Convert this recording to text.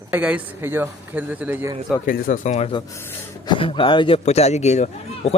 Guys, এই যে খেলতে চলে যে সব খেলছে সব সময় সব। আর ওই যে পচা আজকে গেলো। ওখানে।